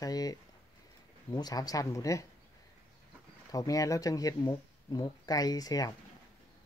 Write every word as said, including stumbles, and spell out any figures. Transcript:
ใส่ หมูสามชั้นพู้นเด้ เฒ่าแม่เลาจั่งเฮ็ดหมกหมกไก่แซ่บ